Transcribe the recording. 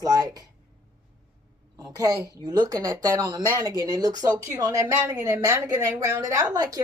Like, okay, you looking at that on the mannequin. It looks so cute on that mannequin. That mannequin ain't rounded out like your